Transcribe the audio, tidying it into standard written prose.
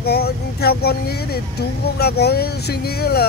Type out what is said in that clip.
Theo con nghĩ thì chú cũng đã có cái suy nghĩ là.